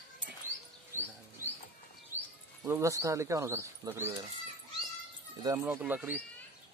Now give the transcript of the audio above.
उधर से थोड़ा लेके आओ ना उधर लकड़ी वगैरह। इधर हम लोग को लकड़ी।